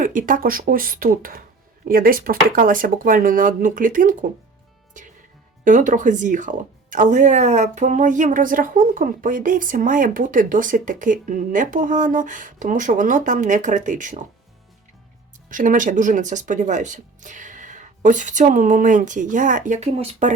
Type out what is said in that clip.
І також ось тут я десь провтикалася буквально на одну клітинку, і воно трохи з'їхало. Але по моїм розрахункам, по ідеї, все має бути досить таки непогано, тому що воно там не критично. Щонайменше, я дуже на це сподіваюся. Ось в цьому моменті я якимось